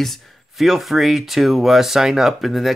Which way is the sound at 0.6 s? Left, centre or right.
Centre.